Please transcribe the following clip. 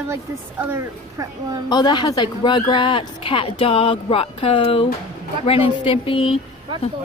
Like this other print one. Oh, that has like Rugrats, Cat Dog, Rocko, Ren and Stimpy. Rocko.